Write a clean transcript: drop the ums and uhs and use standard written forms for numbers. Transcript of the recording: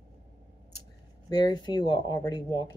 Very few are already walking.